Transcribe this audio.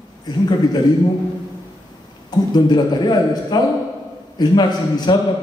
Es un capitalismo donde la tarea del Estado es maximizar la